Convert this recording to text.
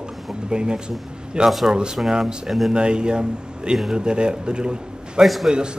Of the beam axle, yep. Oh, sorry, of the swing arms, and then they edited that out digitally. Basically, this